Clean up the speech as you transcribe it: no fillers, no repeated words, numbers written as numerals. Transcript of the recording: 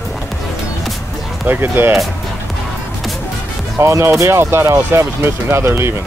Look at that. Oh no, they all thought I was Savage Mister. Now they're leaving.